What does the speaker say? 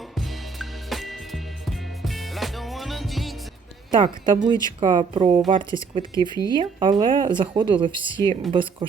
Well, I don't wanna jinx it. Так, табличка про вартість квитків є, але заходили всі безкоштовно.